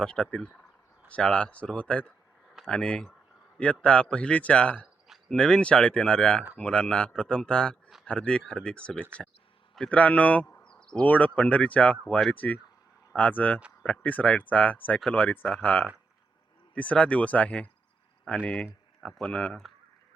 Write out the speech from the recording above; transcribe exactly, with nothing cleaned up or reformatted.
महाराष्ट्रातील शाळा सुरू होत आहेत आणि इयत्ता पहिलीच्या नवीन शाळेत येणाऱ्या मुलांना प्रथमतः हार्दिक हार्दिक शुभेच्छा. मित्रांनो, ओढ पंढरीच्या वारीची आज प्रॅक्टिस राईडचा, सायकल वारीचा हा तिसरा दिवस आहे आणि आपण.